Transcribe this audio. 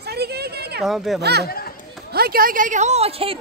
कहाँ पे है बंदा?